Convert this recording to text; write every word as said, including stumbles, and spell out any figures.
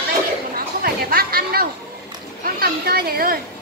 Dây điện của nó không phải để bát ăn đâu. Con cầm chơi thế thôi.